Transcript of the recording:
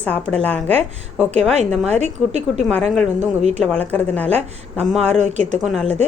சாப்பிடலாங்க. ஓகேவா? இந்த மாதிரி குட்டி குட்டி மரங்கள் வந்து உங்கள் வீட்டில் வளர்க்குறதுனால நம்ம ஆரோக்கியத்துக்கும் நல்லது.